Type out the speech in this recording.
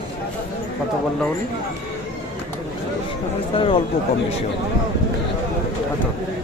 কত বললো উনি? স্যার অল্প কম বেশি হবে। কত?